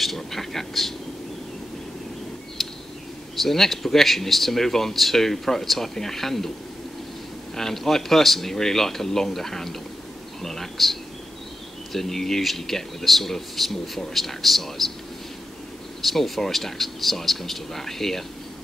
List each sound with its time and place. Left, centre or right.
0.0 s vehicle: centre
3.3 s speech: centre
7.5 s speech: centre
16.0 s speech: centre